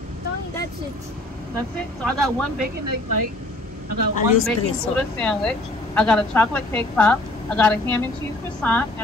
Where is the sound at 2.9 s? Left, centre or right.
Right.